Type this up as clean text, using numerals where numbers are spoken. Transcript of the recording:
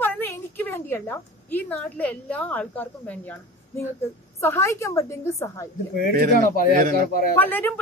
പറയുന്നത് എനിക്ക് വേണ്ടിയല്ല, ഈ നാട്ടിലെ എല്ലാ ആൾക്കാർക്കും വേണ്ടിയാണ്. നിങ്ങൾക്ക് സഹായിക്കാൻ പറ്റുമെങ്കിൽ സഹായിക്കാം. പലരും.